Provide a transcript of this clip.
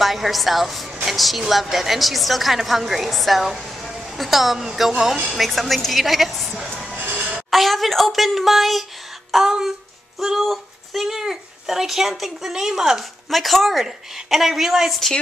By herself, and she loved it, and she's still kind of hungry, so go home, make something to eat, I guess. I haven't opened my little thinger that I can't think the name of, my card. And I realized too,